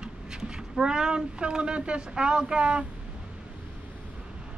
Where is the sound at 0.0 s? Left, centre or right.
Centre.